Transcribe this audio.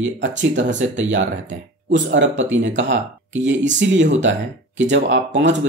अच्छी तरह से तैयार रहते हैं। उस अरबपति ने कहा कि ये इसीलिए होता है कि जब आप 5 बजे